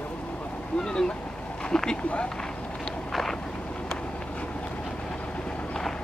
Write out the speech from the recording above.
ดูนิดนึงไหม